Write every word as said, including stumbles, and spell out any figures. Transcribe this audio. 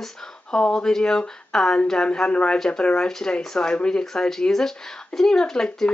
Haul video, and um, it hadn't arrived yet, but it arrived today, so I'm really excited to use it. I didn't even have to like do